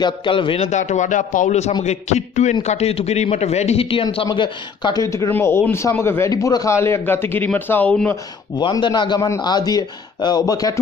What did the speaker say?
ගත් කල වෙනදාට වඩා පවුල සමග කිට්ටුවෙන් කටයුතු කිරීමට, වැඩිහිටියන් සමග කටයුතු කිරීම, ඔවුන් සමග වැඩිපුර කාලයක් ගත කිරීමට සහ ඔවුන්ව වන්දනා ගමන් ආදිය ඔබ.